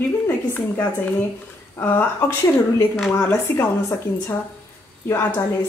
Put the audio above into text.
विभिन्न किसिमका चाहिँ नि अक्षरहरू लेख्न उहाँहरूलाई सिकाउन सकिन्छ। यो आँटाले।